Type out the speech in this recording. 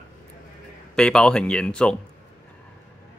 背包很严重。